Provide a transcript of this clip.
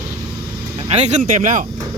อันนี้ขึ้นเต็มแล้ว